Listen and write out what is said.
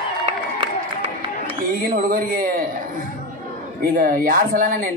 ಈಗಿನ ಹುಡುಗರಿಗೆ ಈಗ ಯಾರ ಸಲ ನಾನು.